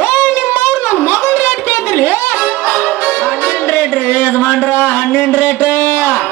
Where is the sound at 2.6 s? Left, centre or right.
Centre.